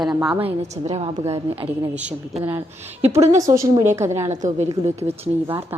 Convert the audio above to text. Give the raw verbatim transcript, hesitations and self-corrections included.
తన మామ అయిన చంద్రబాబు గారిని అడిగిన విషయం ఇది. కథనాలు ఇప్పుడున్న సోషల్ మీడియా కథనాలతో వెలుగులోకి వచ్చిన ఈ వార్త.